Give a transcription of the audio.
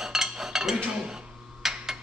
Rachel!